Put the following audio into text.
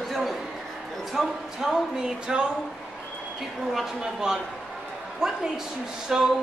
Dylan, tell people who are watching my vlog, what makes you so